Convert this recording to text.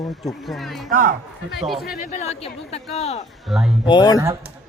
จุก 9 12 พี่ชัยไม่ไปรอเก็บลูกตะกร้อ ไล่ขึ้นมานะครับ